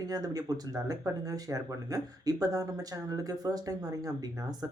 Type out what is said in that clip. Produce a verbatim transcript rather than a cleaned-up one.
அந்த வீடியோ பிடிச்சிருந்தா லைக் பண்ணுங்கள், ஷேர் பண்ணுங்கள். இப்போ தான் நம்ம சேனலுக்கு ஃபர்ஸ்ட் டைம் வரீங்க அப்படின்னா.